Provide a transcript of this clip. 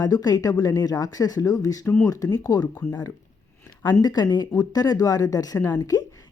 మధుకైటభులనే రాక్షసులు విష్ణుమూర్తిని కోరుకున్నారు. అందుకనే ఉత్తర ద్వార దర్శనానికి.